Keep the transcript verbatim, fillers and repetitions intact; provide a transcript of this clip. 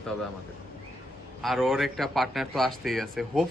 হবে আমাদের। আর ওর একটা পার্টনার তো আসতেই আছে, হোপ।